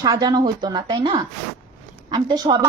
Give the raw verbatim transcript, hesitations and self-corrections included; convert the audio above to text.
সাজানো হইতো না, তাই না? আমি তো সবই।